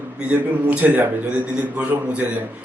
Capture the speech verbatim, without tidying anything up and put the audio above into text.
BJP মুছে যাবে যদি দিলীপ ঘোষও মুছে যায়।